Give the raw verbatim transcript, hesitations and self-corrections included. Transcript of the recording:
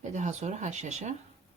Ve daha sonra haşhaşa.